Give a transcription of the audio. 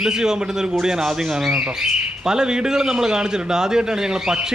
Industry പോകാൻ പറ്റുന്ന ഒരു കൂട് ഞാൻ ആദ്യം കാണുന്നത് കേട്ടോ. പല വീടുകളും നമ്മൾ കാണിച്ചിട്ടുണ്ട്. ആദ്യമായിട്ടാണ് ഞങ്ങൾ പക്ഷി.